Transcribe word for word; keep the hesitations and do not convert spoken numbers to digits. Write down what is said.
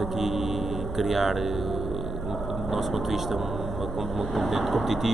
Aqui criar, do nosso ponto de vista, uma, uma componente competitiva.